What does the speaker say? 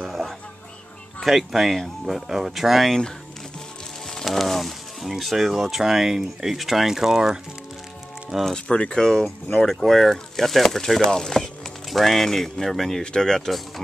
Cake pan, but of a train. You can see the little train, each train car. It's pretty cool. Nordic Ware. Got that for $2. Brand new, never been used. Still got the